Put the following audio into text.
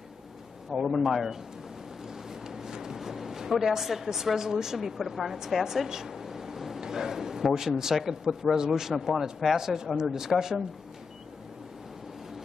Alderman Meyer. I would ask that this resolution be put upon its passage. Motion and second, put the resolution upon its passage. Under discussion.